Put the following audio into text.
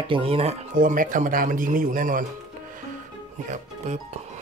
อย่างนี้นะฮะเพราะว่าแม็กธรรมดามันยิงไม่อยู่แน่นอน นี่ครับปึ๊บ